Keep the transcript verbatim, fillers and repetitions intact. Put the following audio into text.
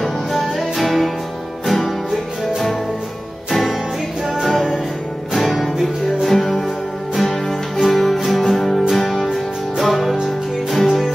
ไหน ไม่เคย ไม่เคย ไม่เคย เราจะคิดถึง